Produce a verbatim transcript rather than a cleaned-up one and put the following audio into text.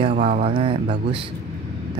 Awal-awalnya bagus.